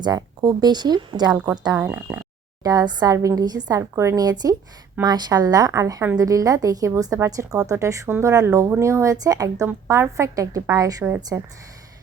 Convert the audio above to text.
যায়, খুব বেশি জাল করতে হয় না। এটা সার্ভিং ডিশে সার্ভ করে নিয়েছি। মাশাআল্লাহ, আলহামদুলিল্লাহ, দেখে বুঝতে পারছেন কতটা সুন্দর আর লোভনীয় হয়েছে। একদম পারফেক্ট একটি পায়েস হয়েছে।